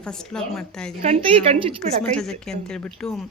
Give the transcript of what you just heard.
First vlog ಮಾಡ್ತಾ ಇದ್ದೀನಿ. ಕಣ್ ತೆಗಿ, ಕಣ್ ಚುಚ್ಬೇಡ, ಕೈ. ಕ್ರಿಸ್ಮಸ್ ರಜಕ್ಕೆ ಅಂತೇಳ್ಬಿಟ್ಟು.